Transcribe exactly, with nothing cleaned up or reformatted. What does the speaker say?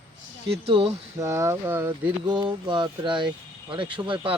কিন্তু আহ, আহ, দীর্ঘ বা প্রায় অনেক সময় পার।